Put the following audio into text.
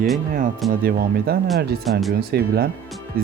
Yayın hayatına devam eden her geçen gün sevilen.